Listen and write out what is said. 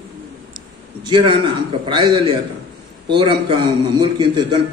जिराना आमकां प्राय जाली आतां पोर आमकां मुलकींत.